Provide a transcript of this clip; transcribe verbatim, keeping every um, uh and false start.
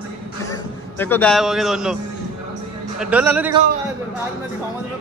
देखो गायब हो गए दोनों। डोला नहीं दिखाओ आज, आज मैं दिखाऊंगा तुम्हें।